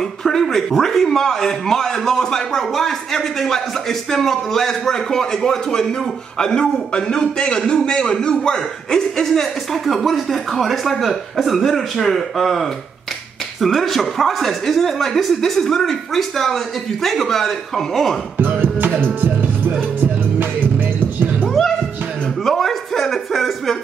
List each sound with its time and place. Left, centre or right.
0.2 s a man's voice: centre
18.4 s music: right
22.4 s a sound: centre